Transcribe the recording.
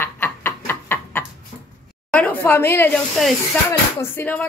Bueno, familia, ya ustedes saben, la cocina va.